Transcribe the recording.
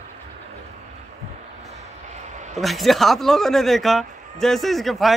तो गाइस आप लोगों ने देखा जैसे इसके फायदे।